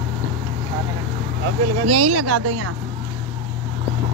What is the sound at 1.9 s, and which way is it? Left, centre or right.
Speech, right.